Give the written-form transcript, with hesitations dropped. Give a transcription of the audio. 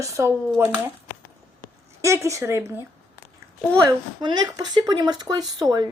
Солоні. І якісь рибні. Ой, вони як посипані морською солью.